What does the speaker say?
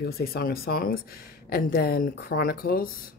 People say Song of Songs, and then Chronicles.